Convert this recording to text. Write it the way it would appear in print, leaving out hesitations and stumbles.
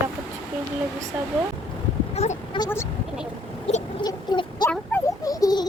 কাপড় চোপড়গুলো গুছাবো।